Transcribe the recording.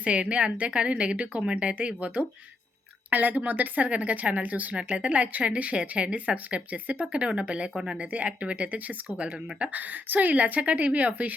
చేయండి. అంతేకాని negative comment అయితే ఇవ్వద్దు. అలాగే మొదటిసారి కనుక ఛానల్ చూస్తున్నట్లయితే లైక్ చేయండి, షేర్ చేయండి, సబ్స్క్రైబ్ చేసి పక్కనే ఉన్న బెల్ ఐకాన్ అనేది యాక్టివేట్ అయితే చేసుకోగలరు అనమాట. సో ఈ లచక టీవీ అఫీషియల్.